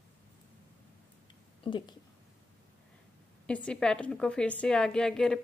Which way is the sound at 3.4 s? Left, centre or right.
Centre.